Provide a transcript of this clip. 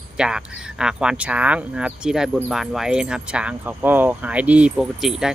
จากควานช้างนะครับที่ได้บนบานไว้นะครับ ช้างเขาก็หายดีปกติได้